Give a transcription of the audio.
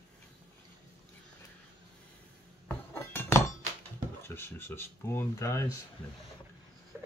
Just use a spoon, guys.